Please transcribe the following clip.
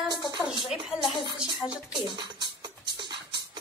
كترجعي بحال هازه شي حاجة ثقيلة.